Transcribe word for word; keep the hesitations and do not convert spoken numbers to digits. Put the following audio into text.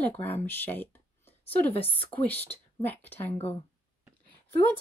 Parallelogram shape, sort of a squished rectangle. If we want